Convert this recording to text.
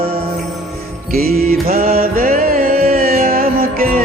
কিভাবে আমাকে।